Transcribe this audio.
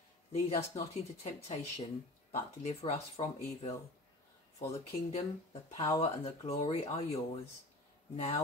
Lead us not into temptation, but deliver us from evil. For the kingdom, the power, and the glory are yours, now